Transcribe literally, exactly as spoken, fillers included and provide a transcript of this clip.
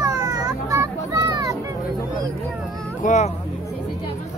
Quoi?